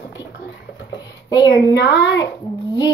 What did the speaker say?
Pink glitter. They are not